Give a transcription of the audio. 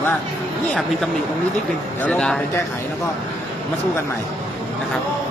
ว่าเนี่ยมีตำหนิตรงนี้นิดนึงเดี๋ยวเรากลับไปแก้ไขแล้วก็มาสู้กันใหม่ นะครับ